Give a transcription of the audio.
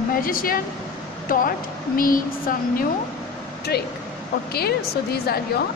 Magician taught me some new trick. Okay, so these are your